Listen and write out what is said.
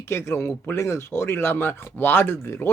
கேட்குறோம். உங்கள் பிள்ளைங்க சோறு இல்லாமல் வாடுது.